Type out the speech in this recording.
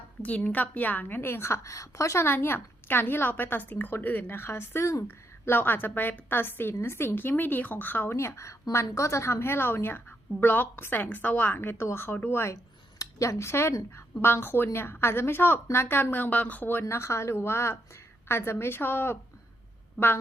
หยินกับหยางนั่นเองค่ะ เพราะฉะนั้นเนี่ยการที่เราไปตัดสินคนอื่นนะคะ ซึ่งเราอาจจะไปตัดสินสิ่งที่ไม่ดีของเขาเนี่ย มันก็จะทำให้เราเนี่ยบล็อกแสงสว่างในตัวเขาด้วย อย่างเช่น บางคนเนี่ยอาจจะไม่ชอบนักการเมืองบางคนนะคะ หรือว่าอาจจะไม่ชอบบาง